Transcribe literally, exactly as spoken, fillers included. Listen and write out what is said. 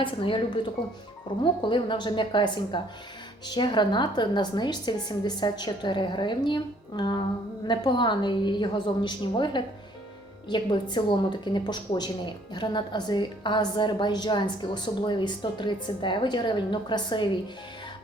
Ну, я люблю таку хурму, коли вона вже м'якесенька. Ще гранат на знижці вісімдесят чотири гривні. Непоганий його зовнішній вигляд, якби в цілому таки не пошкоджений. Гранат азербайджанський, особливий, сто тридцять дев'ять гривень, ну красивий.